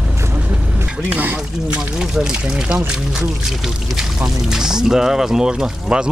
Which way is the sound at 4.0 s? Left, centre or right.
Centre.